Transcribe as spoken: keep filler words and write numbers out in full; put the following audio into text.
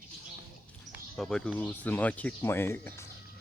เราไปดูสมาชิกใหม่